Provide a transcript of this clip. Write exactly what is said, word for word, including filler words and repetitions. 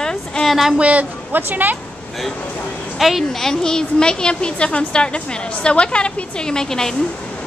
And I'm with, what's your name? Aiden. Aiden, and he's making a pizza from start to finish. So what kind of pizza are you making, Aiden?